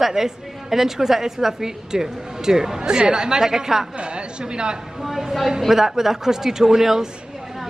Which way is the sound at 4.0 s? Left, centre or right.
Right.